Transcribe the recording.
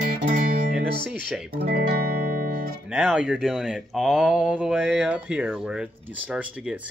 in a C shape. Now you're doing it all the way up here where it starts to get